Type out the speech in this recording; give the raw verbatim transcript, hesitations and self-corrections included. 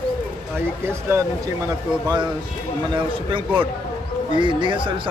ఈ కేసుల నుంచి మనకు మన సుప్రీంకోర్టు ఈ లీగల్ సర్వీస్.